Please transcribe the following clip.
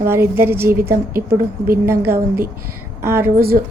వారిద్దరి జీవితం ఇప్పుడు భిన్నంగా ఉంది. ఆ రోజు.